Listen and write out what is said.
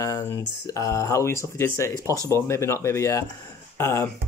And Halloween stuff. He did say it's possible, maybe not, maybe yeah.